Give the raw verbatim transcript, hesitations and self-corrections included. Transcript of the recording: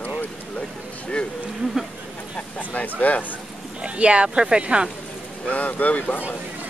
Oh, look at you. That's a nice vest. Yeah, perfect, huh? Yeah, I'm glad we bought one.